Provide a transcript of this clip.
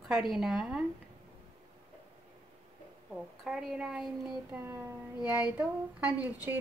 오카리나입니다. 이 아이도 한 일주일.